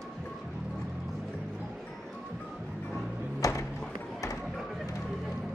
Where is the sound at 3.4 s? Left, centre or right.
Left.